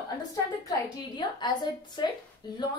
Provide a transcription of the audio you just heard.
Understand the criteria. As I said,